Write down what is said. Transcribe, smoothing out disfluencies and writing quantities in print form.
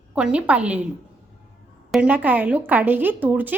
కొన్ని పల్లీలు, బెండకాయలు కడిగి తూడ్చి.